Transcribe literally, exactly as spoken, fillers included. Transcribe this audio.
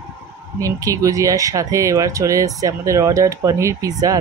নিমকি গুজিয়ার সাথে এবার চলে এসেছে আমাদের অর্ডার পনির পিৎজা।